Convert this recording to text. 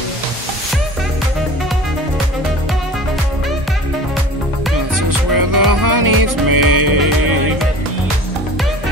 This is where the honey's made.